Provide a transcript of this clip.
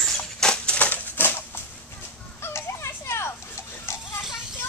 Oh, I hit myself. I'm not trying to kill.